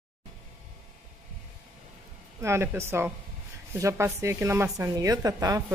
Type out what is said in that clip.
Olha, pessoal, eu já passei aqui na maçaneta, tá?